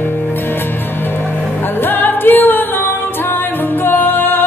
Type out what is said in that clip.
I loved you a long time ago.